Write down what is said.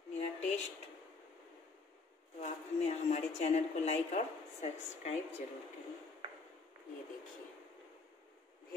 मेरा टेस्ट। तो आप हमें हमारे चैनल को लाइक और सब्सक्राइब ज़रूर करें। ये देखिए।